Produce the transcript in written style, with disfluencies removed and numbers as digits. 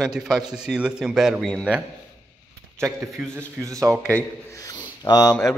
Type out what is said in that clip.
25cc lithium battery in there. Check the fuses. Fuses are okay.